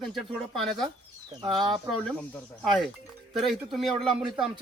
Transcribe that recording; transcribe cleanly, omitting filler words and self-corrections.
त्यांच्यात थोडं पाण्याचा प्रॉब्लेम आहे. तर इथं तुम्ही एवढं लांबून इथं आमच्या.